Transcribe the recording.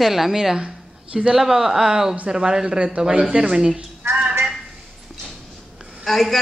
Gisela, mira. Gisela va a observar el reto, va a intervenir. A ver. Ay,